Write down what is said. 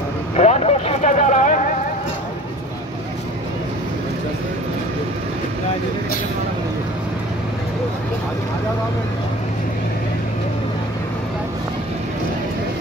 Rod को खींचा जा रहा है।